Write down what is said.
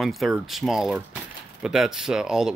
1/3 smaller, but that's all that